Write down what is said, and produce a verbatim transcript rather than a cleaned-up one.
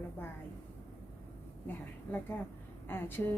ระบาย นะคะแล้วก็เชิญ